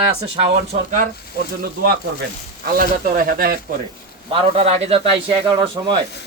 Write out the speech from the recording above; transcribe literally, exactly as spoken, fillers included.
আছে শাওন সরকার, ওর জন্য দোয়া করবেন, আল্লাহ যাতে ওরা হেদায়েত করে। বারোটার আগে যাতে আইসে এগারোটার সময়।